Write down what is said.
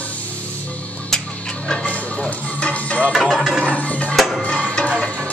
Good boy. Good boy.